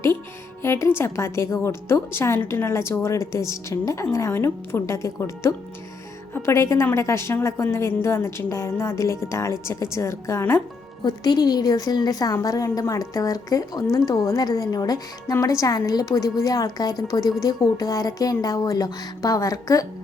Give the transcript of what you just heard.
ഏട്ടൻ ചപ്പാത്തിയൊക്കെ കൊടുത്തു. ഷാനുട്ടിനുള്ള ചോറ് എടുത്ത് വെച്ചിട്ടുണ്ട്. അങ്ങനെ അവനും ഫുഡൊക്കെ കൊടുത്തു. അപ്പോഴേക്കും നമ്മുടെ കഷ്ണങ്ങളൊക്കെ ഒന്ന് വെന്ത് വന്നിട്ടുണ്ടായിരുന്നു. അതിലേക്ക് താളിച്ചൊക്കെ ചേർക്കുകയാണ്. ഒത്തിരി വീഡിയോസിൽ എന്റെ സാമ്പാർ കണ്ട് മടുത്തവർക്ക് ഒന്നും തോന്നരുത് എന്നോട്. നമ്മുടെ ചാനലിൽ പുതിയ പുതിയ ആൾക്കാരും പുതിയ പുതിയ കൂട്ടുകാരൊക്കെ ഉണ്ടാവുമല്ലോ. അപ്പോൾ അവർക്ക്